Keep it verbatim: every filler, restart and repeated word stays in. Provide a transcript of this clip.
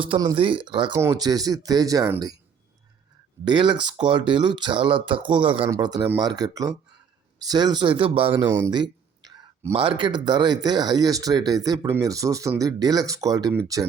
చూస్తున్నది రకం వచ్చేసి తేజ అండి. డీలక్స్ క్వాలిటీలు చాలా తక్కువగా కనపడుతున్నాయి మార్కెట్లో. సేల్స్ అయితే బాగానే ఉంది. మార్కెట్ ధర అయితే హైయెస్ట్ రేట్ అయితే ఇప్పుడు మీరు చూస్తుంది డీలక్స్ క్వాలిటీ మిర్చి.